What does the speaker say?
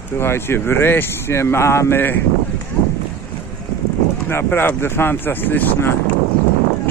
Słuchajcie, wreszcie mamy naprawdę fantastyczne.